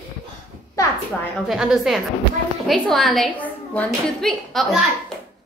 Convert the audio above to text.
That's right. Okay, understand. Okay, so Alex, 1, 2, 3. Uh-oh.